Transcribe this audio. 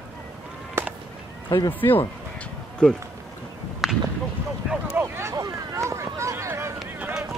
How you been feeling? Good.